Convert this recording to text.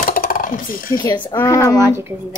Oopsie, who cares? What kind of logic is even?